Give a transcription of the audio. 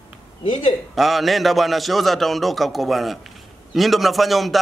Nije? Ah, nenda bwana, Sheoza ataondoka huko bwana. Nyinyi ndo mnafanya huu mtaa.